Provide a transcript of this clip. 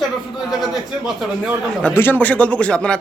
শুধু ওই জায়গায় দেখছে বাচ্চাটা নেওয়ার জন্য। না, দুজন বসে গল্প করছে আপনারা।